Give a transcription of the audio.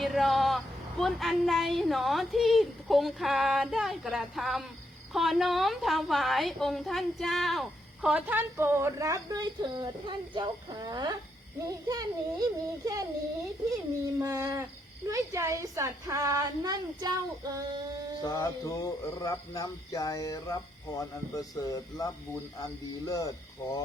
รอ บุญอันใดหนอที่คงคาได้กระทำ ขอน้อมถวายองค์ท่านเจ้า ขอท่านโปรดรับด้วยเถิดท่านเจ้าขา มีแค่นี้ มีแค่นี้ที่มีมา ด้วยใจศรัทธานั่นเจ้าเอ๋ย สาธุ รับน้ำใจ รับพรอันประเสริฐ รับบุญอันดีเลิศ ขอ